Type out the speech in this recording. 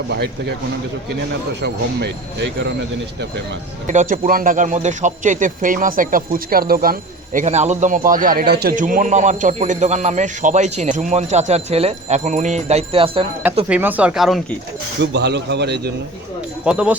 বাহির থেকে কোনো কিছু কিনে না তো, সব হোমমেড, এই কারণে জিনিসটা ফেমাস। এটা হচ্ছে পুরান ঢাকার মধ্যে সবচেয়ে ফেমাস একটা ফুচকার দোকান। এখানে আলুর দমও পাওয়া যায়। আর এটা হচ্ছে জুম্মন মামার চটপটির দোকান নামে সবাই চিনে। জুম্মন চাচার ছেলে, এখন উনি দায়িত্বে আছেন। এত ফেমাস হওয়ার কারণ কি? খুব ভালো খাবার, এই জন্য। কত বছর?